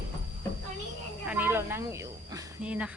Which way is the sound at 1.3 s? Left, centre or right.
Centre.